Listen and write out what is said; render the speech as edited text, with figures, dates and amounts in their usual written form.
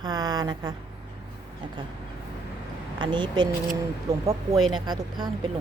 านะคะ อันนี้เป็นหลวงพ่อกวยนะคะ ทุกท่านเป็นหลวง